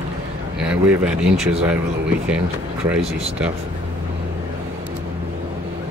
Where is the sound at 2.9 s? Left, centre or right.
Centre.